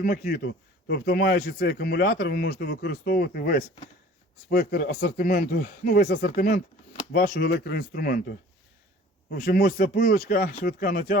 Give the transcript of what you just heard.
Makita. Тобто, маючи цей акумулятор, ви можете використовувати весь спектр асортименту, ну, весь асортимент вашого електроінструменту. В общем, ось ця пилочка, швидка натяжка.